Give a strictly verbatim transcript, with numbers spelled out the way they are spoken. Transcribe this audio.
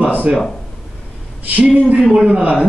봤어요. 시민들이 몰려나가는.